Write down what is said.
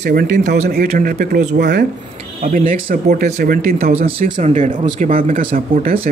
17,800 पे क्लोज हुआ है। अभी नेक्स्ट सपोर्ट है 17,600 और उसके बाद में का सपोर्ट है।